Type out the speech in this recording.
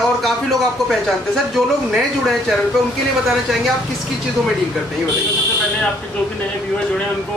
और काफ़ी लोग आपको पहचानते हैं। सर, जो लोग नए जुड़े हैं चैनल पे उनके लिए बताना चाहेंगे आप किस किस चीज़ों में डील करते हैं, ये बताइए। सबसे पहले आपके जो भी नए व्यूअर जुड़े हैं उनको।